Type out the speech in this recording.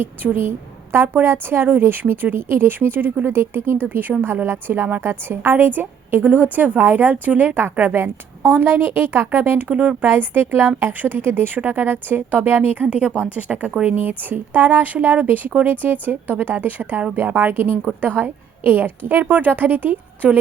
চুড়ি, তারপরে আছে আরও রেশমি চুড়ি। এই রেশমি চুড়িগুলো দেখতে কিন্তু ভীষণ ভালো লাগছিল আমার কাছে। আর এই যে এগুলো হচ্ছে ভাইরাল চুলের কাঁকড়া ব্যান্ড। অনলাইনে এই কাঁকড়া ব্যান্ডগুলোর প্রাইস দেখলাম 100 থেকে 150 টাকা রাখছে, তবে আমি এখান থেকে 50 টাকা করে নিয়েছি। তারা আসলে আরও বেশি করে চেয়েছে, তবে তাদের সাথে আরও বার্গেনিং করতে হয়, এই আর কি। এরপর যথারীতি চলে।